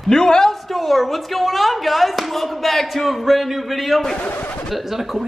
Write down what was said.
New house tour! What's going on, guys? Welcome back to a brand new video. Wait, is that a koi